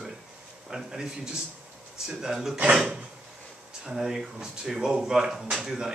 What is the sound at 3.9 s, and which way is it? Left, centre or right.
Speech, centre.